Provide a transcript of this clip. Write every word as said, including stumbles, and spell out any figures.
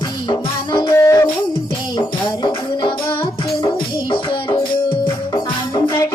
మనలో ఉంటే పరుగున వచ్చును ఈశ్వరుడు. అంతటి.